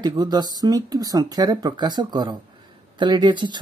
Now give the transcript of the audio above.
ଦଶମିକ ସଂଖ୍ୟାରେ ପ୍ରକାଶ କର। ତାହେଲେ ଏଠି ଅଛି।